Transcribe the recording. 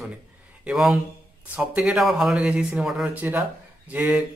এবং সব থেকে এটা আমার ভালো লেগেছে এই সিনেমাটার হচ্ছে এটা যে।